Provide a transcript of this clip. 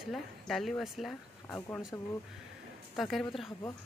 ଡାଲି ବସିଲା, ଆଉ କ'ଣ ସବୁ ତରକାରୀ ପତ୍ର ହେବ।